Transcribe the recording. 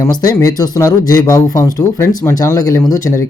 నమస్తే, మీరు చూస్తున్నారు జే బాబు ఫార్మ్స్ 2. ఫ్రెండ్స్, మన ఛానల్లోకి వెళ్ళే ముందు చిన్న